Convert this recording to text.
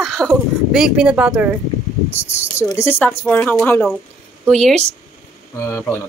Big peanut butter. So this is stocks for how long? 2 years? Probably not.